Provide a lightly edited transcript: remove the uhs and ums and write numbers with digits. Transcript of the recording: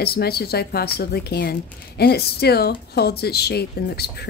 As much as I possibly can. And it still holds its shape and looks pretty.